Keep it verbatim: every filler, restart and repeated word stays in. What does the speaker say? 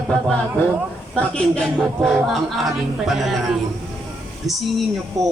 Pagbabago, pakinggan mo po ang aming panalangin. Gisingin niyo po.